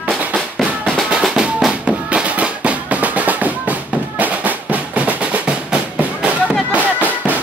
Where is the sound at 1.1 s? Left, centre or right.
Centre.